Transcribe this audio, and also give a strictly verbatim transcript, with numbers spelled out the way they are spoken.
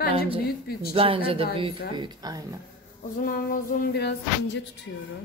Bence, büyük büyük çiçekler Bence de büyük daha güzel. büyük, aynen. O zaman vazomu biraz ince tutuyorum.